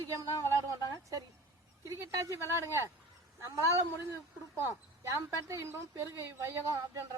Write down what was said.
Game தான் விளையாடுவாங்க. சரி, கிரிக்கெட்டாச்சும் விளையாடுங்க, நம்மளால முடிஞ்சு கொடுப்போம், என் பெற்ற இன்பம் பெருகை வையகம் அப்படின்ற.